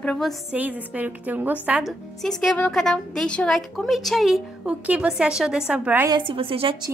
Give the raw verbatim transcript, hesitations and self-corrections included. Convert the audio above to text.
Pra vocês, espero que tenham gostado. Se inscreva no canal, deixe o like, comente aí o que você achou dessa Briar, se você já tinha.